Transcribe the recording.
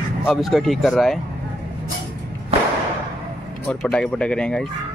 अब इसको ठीक कर रहा है और पटाखे पटक रहे हैं गाइस।